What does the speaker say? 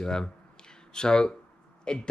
So it